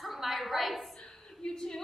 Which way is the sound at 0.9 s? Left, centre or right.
Centre.